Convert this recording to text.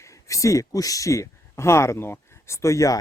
Всі кущі гарно стоять.